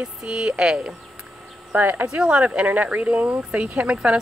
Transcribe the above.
But I do a lot of internet reading, so you can't make fun of